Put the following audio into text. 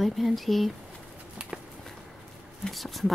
Panty. I stuck some.